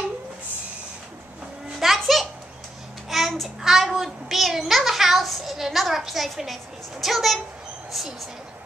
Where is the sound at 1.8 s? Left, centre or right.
Centre.